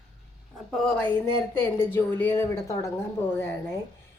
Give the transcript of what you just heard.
അപ്പോൾ വൈകുന്നേരത്തെ എന്റെ ജോലികൾ ഇവിടെ തുടങ്ങാൻ പോവുകയാണ്.